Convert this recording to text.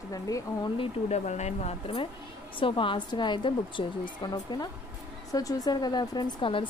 అండి. ఓన్లీ 299 మాత్రమే. సో ఫాస్ట్గా అయితే బుక్ చేసేసుకోండి, ఓకేనా? సో చూసారు కదా ఫ్రెండ్స్, కలర్స్.